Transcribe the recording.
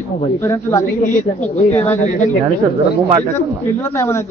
पर्यंत लागली की फेल्युअर नाही म्हणायचं.